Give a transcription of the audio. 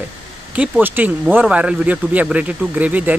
Keep posting more viral video to be upgraded to gravy, then.